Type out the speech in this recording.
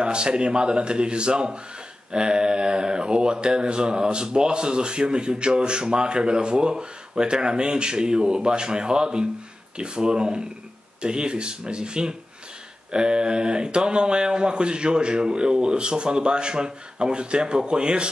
A série animada na televisão, ou até mesmo as bostas do filme que o Joel Schumacher gravou, o Eternamente e o Batman e Robin, que foram terríveis, mas enfim. Então não é uma coisa de hoje. Eu sou fã do Batman há muito tempo, eu conheço.